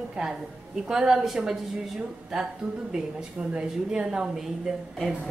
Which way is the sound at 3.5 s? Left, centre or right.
Centre.